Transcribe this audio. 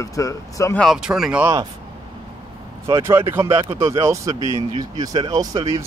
To somehow of turning off. So I tried to come back with those Elsa beans. You said Elsa leaves.